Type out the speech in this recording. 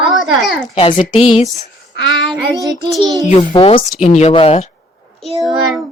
As it is, As it is, you boast in your Your.